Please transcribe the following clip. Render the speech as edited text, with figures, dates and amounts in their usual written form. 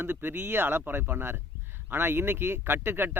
வந்து பெரிய அலப்பறை பண்ணார். ஆனால் இன்னைக்கு கட்டுக்கட்ட.